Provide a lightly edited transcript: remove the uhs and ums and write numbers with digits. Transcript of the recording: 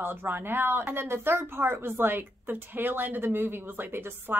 Well drawn out. And then the third part was like the tail end of the movie was like they just slapped